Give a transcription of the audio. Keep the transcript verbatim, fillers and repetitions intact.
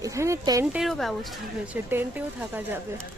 এখানে টেন্টেরও ব্যবস্থা রয়েছে, টেন্টেও থাকা যাবে।